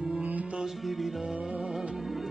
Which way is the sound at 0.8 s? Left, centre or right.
Centre.